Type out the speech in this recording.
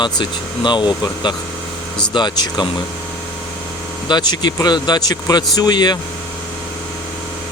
На обертах з датчиками. Датчик працює.